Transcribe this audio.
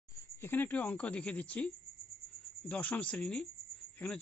এখানে একটি অঙ্ক দেখিয়ে দিচ্ছি, দশম শ্রেণী। এখানে।